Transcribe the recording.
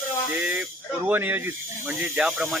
ते पूर्वनियोजित म्हणजे ज्याप्रमाणे.